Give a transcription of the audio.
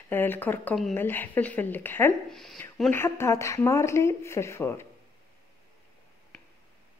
الكركم، ملح، فلفل الكحل، ونحطها تحمر لي في ال four.